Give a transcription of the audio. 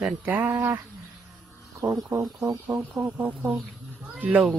พื่อนจ้า โค้งโค้งโค้งโค้งโค้งโค้งโค้ง ลง